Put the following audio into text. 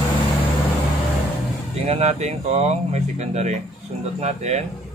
Tingnan natin kung may secondary. Sundot natin.